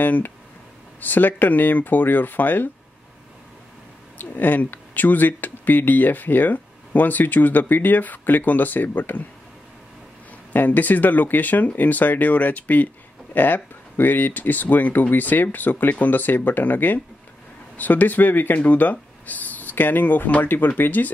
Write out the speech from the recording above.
And select a name for your file and choose it PDF here. Once you choose the PDF, click on the save button. And this is the location inside your HP app where it is going to be saved. So click on the save button again. So this way we can do the scanning of multiple pages.